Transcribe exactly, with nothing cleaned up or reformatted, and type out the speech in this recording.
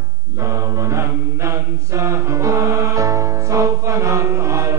لا ولن ننسى هواك، سوف نرعى.